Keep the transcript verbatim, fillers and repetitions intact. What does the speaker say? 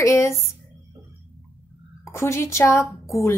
Is Kujichagulia.